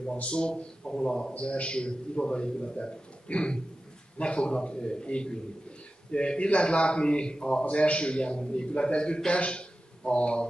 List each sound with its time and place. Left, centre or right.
0.2 s a man's voice: left